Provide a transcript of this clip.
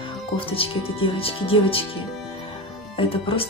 Кофточки этой девочки. Девочки, это просто.